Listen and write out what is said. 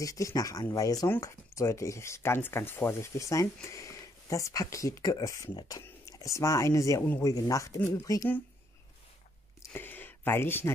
Nach Anweisung, sollte ich ganz, ganz vorsichtig sein, das Paket geöffnet. Es war eine sehr unruhige Nacht im Übrigen, weil ich